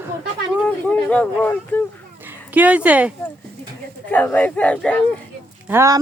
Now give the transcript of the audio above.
কি হয়েছে? হ্যাঁ।